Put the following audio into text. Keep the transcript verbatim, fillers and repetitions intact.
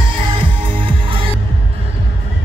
(no speech)